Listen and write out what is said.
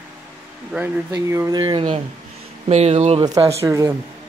Grinder thingy over there, and made it a little bit faster to